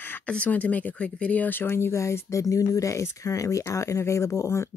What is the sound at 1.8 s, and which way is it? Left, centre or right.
Speech, left.